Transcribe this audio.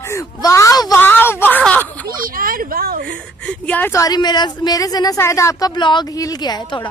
वाह वाह वाह। यार सॉरी, मेरे से ना शायद आपका ब्लॉग हिल गया है थोड़ा।